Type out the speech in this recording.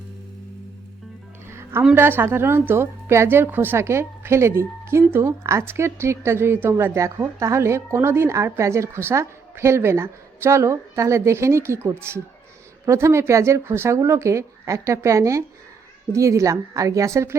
আমরা সাধারণত পেঁয়াজের খোসাকে ফেলে দিই, কিন্তু আজকের ট্রিকটা যদি তোমরা দেখো তাহলে কোনো দিন আর পেঁয়াজের খোসা ফেলবে না। চলো তাহলে দেখে নিই কী করছি। প্রথমে পেঁয়াজের খোসাগুলোকে একটা প্যানে দিয়ে দিলাম আর গ্যাসের ফ্লেম।